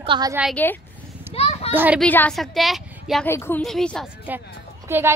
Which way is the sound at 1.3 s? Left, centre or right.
Left.